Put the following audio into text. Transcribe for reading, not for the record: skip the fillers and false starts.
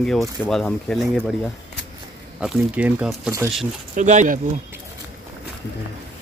उसके बाद हम खेलेंगे बढ़िया अपनी गेम का प्रदर्शन। तो गाइस।